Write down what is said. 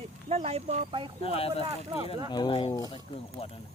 แล้วไหลบ่อไปคั่ว ไปรอบแล้ว โอ้ ไปเกิ่งขวดนั่นน่ะ